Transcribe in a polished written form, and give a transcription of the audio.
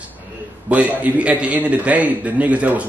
But if you, at the end of the day, the niggas that was